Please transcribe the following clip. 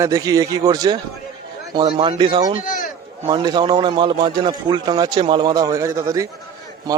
দেখি এ কি করছে আমাদের মান্ডি সাউন্ড। মান্ডি সাউন্ড মনে হয় মাল বাঁধছে না, ফুল টাঙাচ্ছে, মাল বাঁধা হয়ে গেছে তাড়াতাড়ি। মাল।